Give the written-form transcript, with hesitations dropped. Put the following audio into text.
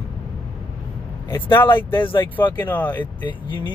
It's not like there's like fucking you need.